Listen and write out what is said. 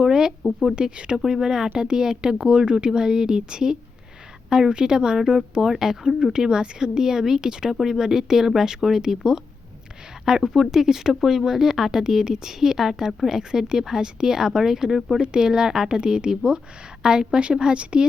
করে উপর দিয়ে কিছুটা পরিমাণে আটা দিয়ে একটা গোল রুটি বানিয়ে নিচ্ছি। আর রুটিটা বানানোর পর এখন রুটির মাঝখান দিয়ে আমি কিছুটা পরিমাণে তেল ব্রাশ করে দিব। আর উপর দিয়ে কিছুটা পরিমাণে আটা দিয়ে দিচ্ছি। আর তারপর এক সাইড দিয়ে ভাঁজ দিয়ে আবারও এখানের উপরে তেল আর আটা দিয়ে দিব। আরেক পাশে ভাঁজ দিয়ে।